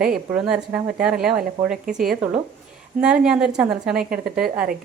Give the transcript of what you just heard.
എപ്പോഴൊന്നും അരച്ചിടാൻ പറ്റാറില്ല, വല്ലപ്പോഴൊക്കെ ചെയ്യത്തുള്ളൂ. എന്നാലും ഞാനൊരു ചന്ദനച്ചണയൊക്കെ എടുത്തിട്ട് അരയ്ക്കും.